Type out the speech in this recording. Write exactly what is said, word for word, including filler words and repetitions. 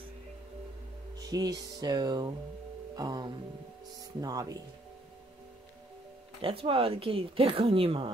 She's so, um, snobby. That's why all the kitties pick on you, Mom.